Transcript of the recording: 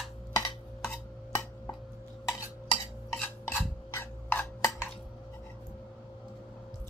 (no speech)